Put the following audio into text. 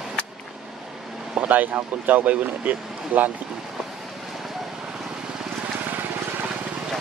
បោះដៃហៅកូនចៅ3 4នាក់ទៀតឡាន។